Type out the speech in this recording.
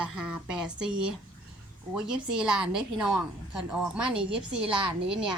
584โอ้24 ล้านได้พี่น้องคันออกมานี่24 ล้านนี้เนี่ย